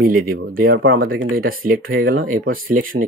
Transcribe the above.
মিলে দিব। দেওয়ার পর আমাদের কিন্তু এটা সিলেক্ট হয়ে গেল। এরপর সিলেকশনে